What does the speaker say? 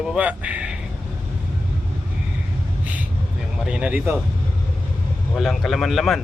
Baba. Yung marina dito. Walang kalaman-laman.